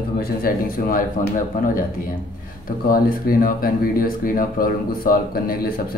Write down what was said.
Information settings भी हमारे phone में ओपन हो जाती है। तो call screen off and video screen off problem को सॉल्व करने के लिए सबसे